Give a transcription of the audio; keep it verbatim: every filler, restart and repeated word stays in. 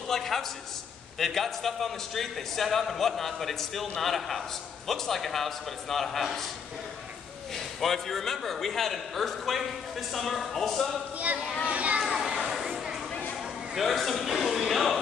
Like houses. They've got stuff on the street, they set up and whatnot, but it's still not a house. Looks like a house, but it's not a house. Well, if you remember, we had an earthquake this summer also. Yeah. There are some people we know.